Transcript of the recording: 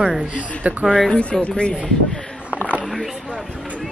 The cars go crazy. The cars.